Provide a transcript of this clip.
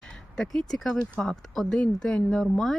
Такий цікавий факт: один день нормальний.